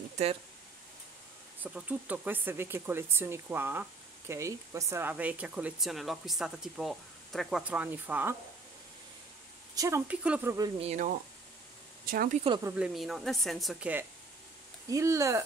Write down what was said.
Soprattutto queste vecchie collezioni qua, ok? Questa è la vecchia collezione, l'ho acquistata tipo 3-4 anni fa. C'era un piccolo problemino, nel senso che il